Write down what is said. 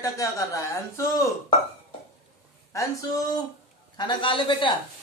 बेटा क्या कर रहा है? अंशु, अंशु खाना खा ले बेटा।